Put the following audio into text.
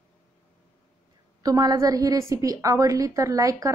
तुम्हाला जर ही रेसिपी आवडली तर लाईक करा.